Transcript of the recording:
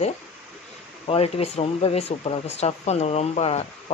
Quality wise ரொம்பவே சூப்பராக இருக்கும். ஸ்டஃப் வந்து ரொம்ப.